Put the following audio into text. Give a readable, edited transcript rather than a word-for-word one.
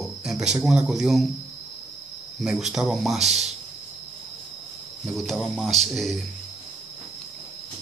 Empecé con el acordeón, me gustaba más.